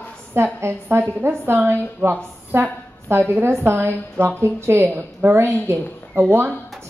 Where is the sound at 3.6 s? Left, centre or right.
Right.